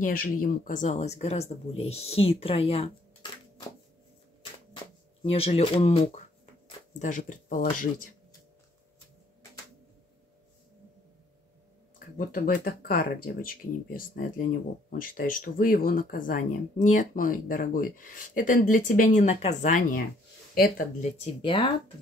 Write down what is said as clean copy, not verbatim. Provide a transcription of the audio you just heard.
Нежели ему казалось, гораздо более хитрая, нежели он мог даже предположить. Как будто бы это кара, девочки небесная, для него. Он считает, что вы его наказание. Нет, мой дорогой, это для тебя не наказание. Это для тебя.